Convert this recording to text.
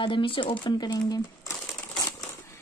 बाद हम इसे ओपन करेंगे।